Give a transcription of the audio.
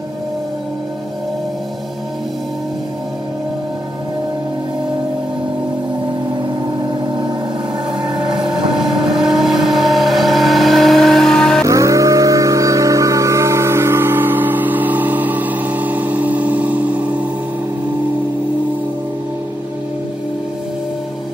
(no speech)